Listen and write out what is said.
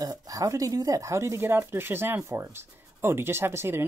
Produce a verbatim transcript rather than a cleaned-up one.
Uh, how do they do that? How do they get out of their Shazam forms? Oh, do you just have to say their